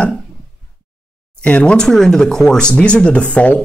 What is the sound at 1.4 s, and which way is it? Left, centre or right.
Speech, left.